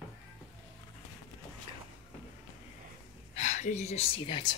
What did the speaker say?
Did you just see that?